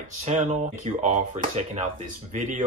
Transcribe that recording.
Channel. Thank you all for checking out this video.